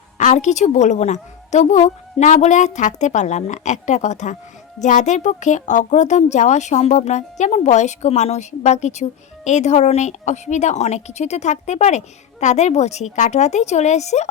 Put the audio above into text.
আর কিছু বলবো না, তবুও না বলে আর থাকতে পারলাম না। একটা কথা, যাদের পক্ষে অগ্রধাম যাওয়া সম্ভব নয়, যেমন বয়স্ক মানুষ বা কিছু এই ধরনের অসুবিধা অনেক কিছুই তো থাকতে পারে, তাদের বলছি কাটোয়াতেই চলে এসেছে।